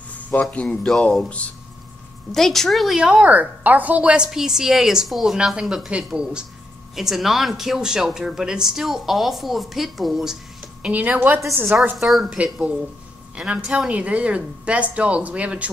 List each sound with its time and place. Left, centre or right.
0.3 s speech: centre
2.3 s speech: centre
3.0 s a woman's voice: centre
10.8 s speech: centre
12.0 s a woman's voice: centre